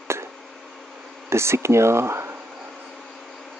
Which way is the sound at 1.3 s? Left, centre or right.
Right.